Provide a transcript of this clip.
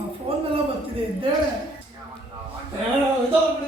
Phone ಎಲ್ಲ ಬರ್ತಿದೆ, ಎದ್ದೇಳೆ.